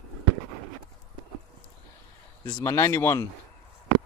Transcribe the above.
This is my 91.